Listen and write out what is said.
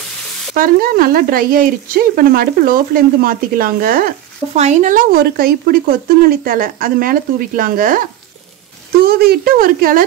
பாருங்க, நல்லா ட்ரை ஆயிருச்சு. இப்போ நம்ம அடுப்பு லோ ஃப்ளேமுக்கு மாற்றிக்கலாங்க. ஃபைனலாக ஒரு கைப்பிடி கொத்தமல்லி தழை அது மேலே தூவிக்கலாங்க. தூவிட்டு ஒரு கிளறு.